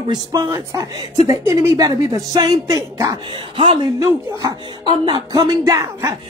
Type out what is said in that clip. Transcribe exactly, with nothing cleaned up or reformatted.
Response to the enemy better be the same thing. Hallelujah. I'm not coming down.